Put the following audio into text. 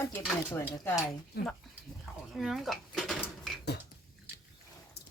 เจ็บในส่วนกระกาย ยังก็